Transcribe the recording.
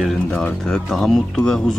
Yerinde artık. Daha mutlu ve huzurlu.